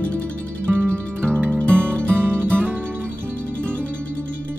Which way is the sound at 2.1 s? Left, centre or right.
Right.